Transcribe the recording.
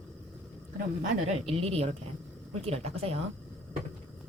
그럼 마늘을 일일이 이렇게 물기를 닦으세요.